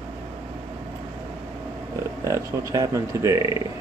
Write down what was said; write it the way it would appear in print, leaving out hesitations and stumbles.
But that's what's happened today.